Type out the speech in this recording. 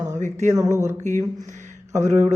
ആ വ്യക്തിയെ നമ്മൾ വെറുക്കുകയും അവരോട്.